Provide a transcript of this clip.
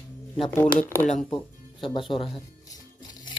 Napulot ko lang po sa basurahan.